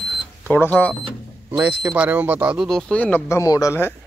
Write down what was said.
थोड़ा सा मैं इसके बारे में बता दूं दोस्तों, ये 90 मॉडल है।